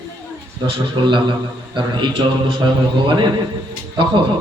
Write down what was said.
দর্শন করলাম, কারণ এই চরণ তো স্বয়ং ভগবানের। তখন।